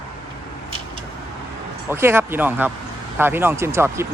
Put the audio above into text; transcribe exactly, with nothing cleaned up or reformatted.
โอเคครับพี่น้องครับ ถ้าพี่น้องชื่นชอบคลิป